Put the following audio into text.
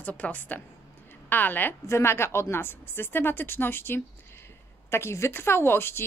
Proste, ale wymaga od nas systematyczności, takiej wytrwałości.